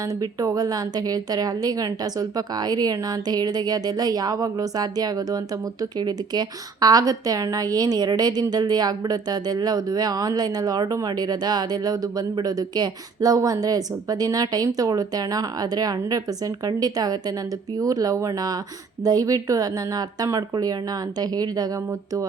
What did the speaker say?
ನಾನು ಬಿಟ್ಟು ಹೋಗಲ್ಲ ಅಂತ ಹೇಳ್ತಾರೆ. ಅಲ್ಲಿ ಗಂಟ ಸ್ವಲ್ಪ ಕಾಯಿರಿ ಅಣ್ಣ ಅಂತ ಹೇಳಿದಾಗೆ, ಅದೆಲ್ಲ ಯಾವಾಗಲೂ ಸಾಧ್ಯ ಆಗೋದು ಅಂತ ಮುತ್ತು ಕೇಳಿದ್ದಕ್ಕೆ, ಆಗುತ್ತೆ ಅಣ್ಣ, ಏನು ಎರಡೇ ದಿನದಲ್ಲಿ ಆಗ್ಬಿಡುತ್ತೆ ಅದೆಲ್ಲದುವೆ, ಆನ್ಲೈನಲ್ಲಿ ಆರ್ಡ್ರ್ ಮಾಡಿರೋದ ಅದೆಲ್ಲದು ಬಂದುಬಿಡೋದಕ್ಕೆ? ಲವ್ ಅಂದರೆ ಸ್ವಲ್ಪ ದಿನ ಟೈಮ್ ತೊಗೊಳುತ್ತೆ ಅಣ್ಣ, ಆದರೆ 100% ಖಂಡಿತ ಆಗುತ್ತೆ. ನಂದು ಪ್ಯೂರ್ ಲವ್ ಅಣ್ಣ, ದಯವಿಟ್ಟು ನನ್ನ ಅರ್ಥ ಮಾಡ್ಕೊಳ್ಳಿ ಅಣ್ಣ ಅಂತ ಹೇಳಿದಾಗ ಮುತ್ತು.